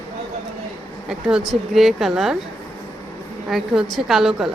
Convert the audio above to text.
একটা হচ্ছে grey colour, আর একটা হচ্ছে কালো কালার।